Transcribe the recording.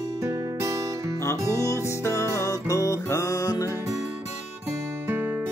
A usta kochane.